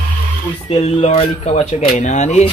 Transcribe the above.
We still Lord, look what you going on, eh?